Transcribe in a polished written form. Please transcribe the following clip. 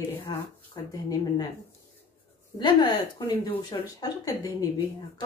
ديريها كدهني من بلا ما تكوني مدوشه ولا شي حاجة، كدهني به هكا.